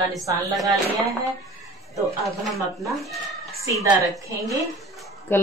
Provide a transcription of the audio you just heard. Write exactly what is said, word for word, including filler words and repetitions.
निशान लगा लिया है, तो अब हम अपना सीधा रखेंगे।